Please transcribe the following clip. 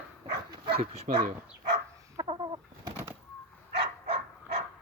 Çırpışma da yok.